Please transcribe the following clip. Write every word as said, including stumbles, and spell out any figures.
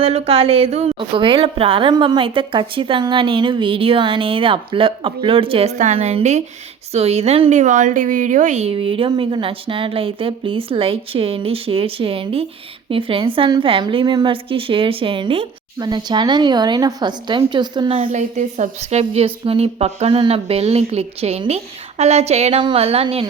మొదలు కాలేదు. ఒకవేళ ప్రారంభమైతే ఖచ్చితంగా నేను వీడియో అనేది అప్లో అప్లోడ్ చేస్తానండి. సో ఇదండి వాళ్ళ వీడియో. ఈ వీడియో మీకు నచ్చినట్లయితే ప్లీజ్ లైక్ చేయండి, షేర్ చేయండి, మీ friends and family మెంబర్స్కి షేర్ చేయండి. మన ఛానల్ ఎవరైనా ఫస్ట్ టైం చూస్తున్నట్లయితే సబ్స్క్రైబ్ చేసుకుని పక్కనున్న బెల్ని క్లిక్ చేయండి. అలా చేయడం వల్ల నేను.